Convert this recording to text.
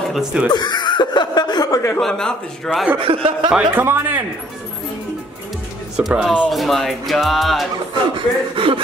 Let's do it. Okay, my mouth is dry right now. All right, come on in. Surprise. Oh my God.